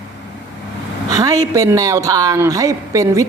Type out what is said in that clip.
ให้เป็นแนวทางให้เป็นวิ